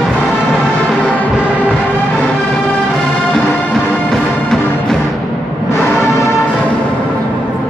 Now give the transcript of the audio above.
(no speech)